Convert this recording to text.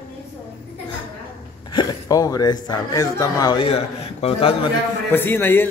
Pobre esta, esa está más jodida. Cuando estás pues sí, Nayeli.